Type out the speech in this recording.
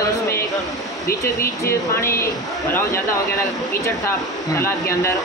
उसमें बीचों बीच पानी भराव ज़्यादा हो गया था, कीचड़ था तालाब के अंदर।